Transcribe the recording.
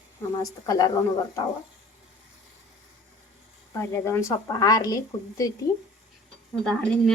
ಮಸ್ತ್ ಕಲರ್ನು ಬರ್ತಾವೆ. ಬರ್ರಿ, ಅದೊಂದು ಸ್ವಲ್ಪ ಆರ್ಲಿ, ಕುದ್ದೈತಿ. ಅದು ಆರಿದ.